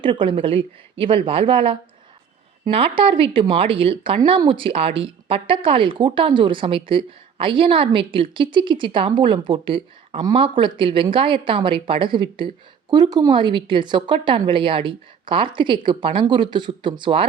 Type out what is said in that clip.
கொழும்புகளில் இவள் வாழ்வாளா? நாட்டார் வீட்டு மாடியில் கண்ணாமூச்சி ஆடி, பட்டக்காலில் கூட்டாஞ்சோறு சமைத்து, ஐயனார் மேட்டில் கிச்சி கிச்சி தாம்பூலம் போட்டு, அம்மா குளத்தில் வெங்காயத்தாமரை படகு விட்டு, குறுக்குமாரி வீட்டில் சொக்கட்டான் விளையாடி, கார்த்திகைக்கு பணங்குருத்து சுத்தும் சுவார.